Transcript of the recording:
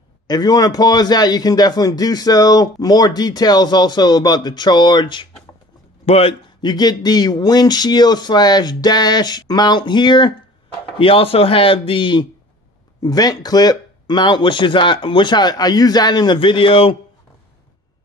If you want to pause that, you can definitely do so. More details also about the charge. But you get the windshield slash dash mount here. You also have the vent clip mount, which I use that in the video.